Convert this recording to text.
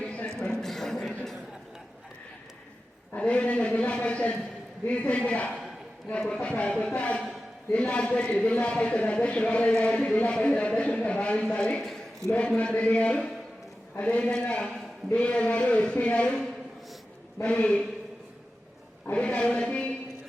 అదేవిధంగా జిల్లా పరిషత్ రీసెంట్ గా కొత్త జిల్లా పరిషత్ అధ్యక్షుడు రాలేదు కాబట్టి జిల్లా పరిషత్ అధ్యక్షుడిగా భావించాలి లోక్నాథ్ రెడ్డి గారు. అదేవిధంగా DO గారు, ఎస్పీ గారు, మరి అధికారులకి.